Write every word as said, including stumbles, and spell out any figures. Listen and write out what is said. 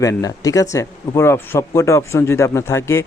না, ঠিক আছে? উপরে সবকটা অপশন যদি আপনার থাকে।